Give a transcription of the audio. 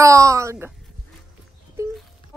Wrong.